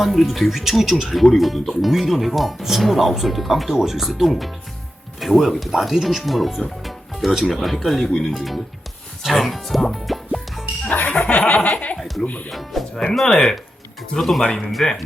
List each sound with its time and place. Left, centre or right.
0.0 s speech: centre
9.2 s music: centre
11.2 s laughter: left
11.9 s speech: centre
12.2 s laughter: left
12.5 s speech: centre
14.7 s speech: centre